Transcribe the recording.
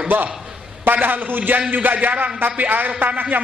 Padahal hujan juga jarang, tapi air tanahnya.